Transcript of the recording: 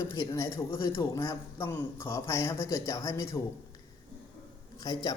ผิดอันไหนถูกก็คือถูกนะครับ ต้องขออภัยครับ ถ้าเกิดจับให้ไม่ถูก ใครจับ